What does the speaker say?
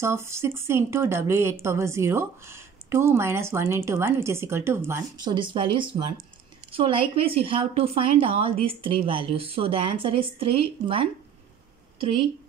Of 6 into W8 power 0, 2 minus 1 into 1, which is equal to 1. So this value is 1. So likewise you have to find all these three values. So the answer is 3, 1, 3,